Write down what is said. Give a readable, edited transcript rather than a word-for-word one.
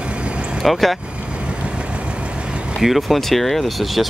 Okay. Beautiful interior. This is just